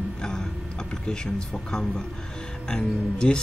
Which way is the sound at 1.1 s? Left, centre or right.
Centre.